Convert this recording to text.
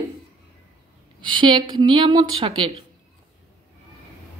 Sheikh Niamat Shaker.